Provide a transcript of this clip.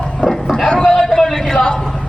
ಯಾರು ಗಲಾಟೆ ಮಾಡ್ಲಿಕ್ಕಿಲ್ಲ.